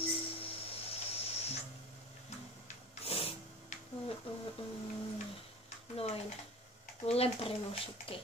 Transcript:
Noin. Mun lempparimusiikki.